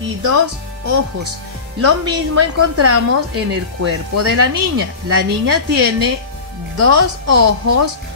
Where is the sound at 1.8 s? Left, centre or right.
Right.